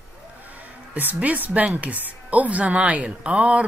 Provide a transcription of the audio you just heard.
Space banks of the Nile are.